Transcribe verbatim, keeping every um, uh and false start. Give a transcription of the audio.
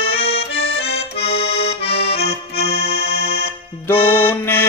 दो।